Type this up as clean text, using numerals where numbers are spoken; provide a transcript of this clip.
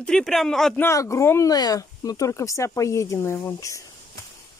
Смотри, прям одна огромная, но только вся поеденная. Вон.